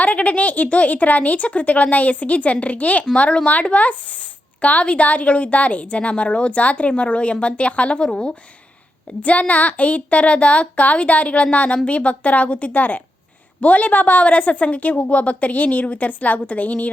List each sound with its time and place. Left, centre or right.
0.0 s a woman's voice: left